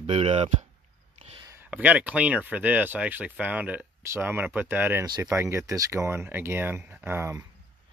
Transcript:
Boot up. I've got a cleaner for this. I actually found it, so I'm going to put that in and see if I can get this going again.